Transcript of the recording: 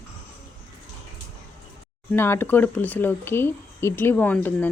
నాటుకోడి పులుసులోకి ఇడ్లీ బాగుంటుందండి.